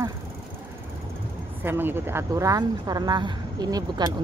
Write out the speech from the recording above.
Saya mengikuti aturan karena ini bukan.